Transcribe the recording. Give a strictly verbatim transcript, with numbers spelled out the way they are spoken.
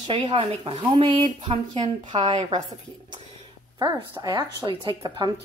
Show you how I make my homemade pumpkin pie recipe. First, I actually take the pumpkin.